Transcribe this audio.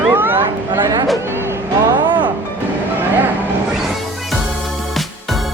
อะไรนะ อ๋อ ไหนอะ